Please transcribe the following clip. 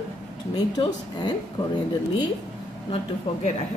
tomatoes and coriander leaf. Not to forget, I have